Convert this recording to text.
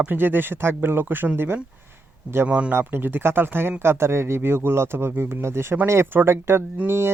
আপনি যে দেশে থাকবেন লোকেশন দিবেন। যেমন আপনি যদি কাতার থাকেন, কাতারের রিভিউগুলো অথবা বিভিন্ন দেশে, মানে এই প্রোডাক্টটা নিয়ে।